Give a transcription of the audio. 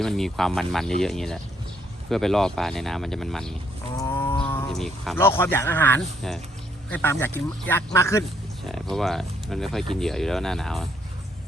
มันมีความมันๆเยอะๆอย่างนี้แหละ เพื่อไปล่อปลาในน้ำมันจะมันๆไง อ๋อ มันจะมีความ รอความอยากอาหาร ใช่ ให้ปลามันอยากกินยากมากขึ้น ใช่ เพราะว่ามันไม่ค่อยกินเหยื่ออยู่แล้วหน้าหนาวอะ